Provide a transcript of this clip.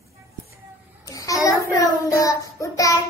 Hello Freunde, guten.